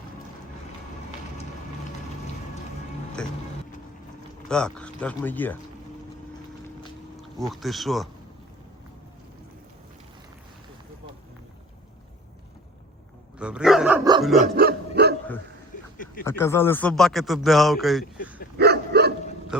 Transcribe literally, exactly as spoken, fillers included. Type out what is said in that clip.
Так, де ж ми є? Ух ти що. Добрий день, Кульо. А казали, собаки тут не гавкають.